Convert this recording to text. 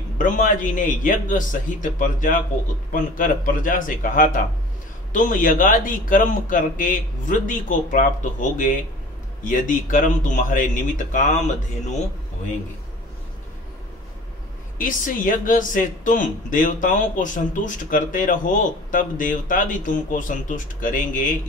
ब्रह्मा जी ने यज्ञ सहित प्रजा को उत्पन्न कर प्रजा से कहा था, तुम यज्ञादि कर्म करके वृद्धि को प्राप्त होगे, यदि कर्म तुम्हारे निमित्त काम धेनु होंगे। इस यज्ञ से तुम देवताओं को संतुष्ट करते रहो, तब देवता भी तुमको संतुष्ट करेंगे।